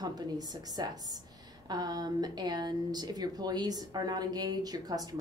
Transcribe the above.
Company's success. And if your employees are not engaged, your customer